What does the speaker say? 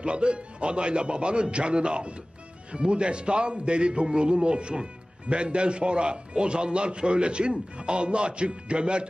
Anayla babanın canını aldı. Bu destan Deli Dumrul'un olsun. Benden sonra ozanlar söylesin, alnı açık cömert.